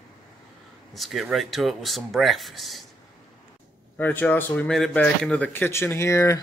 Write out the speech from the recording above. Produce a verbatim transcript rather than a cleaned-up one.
Let's get right to it with some breakfast. All right, y'all, so we made it back into the kitchen here.